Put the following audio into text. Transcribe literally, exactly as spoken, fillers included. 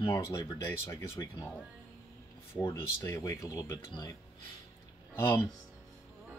Tomorrow's Labor Day, so I guess we can all afford to stay awake a little bit tonight. Um,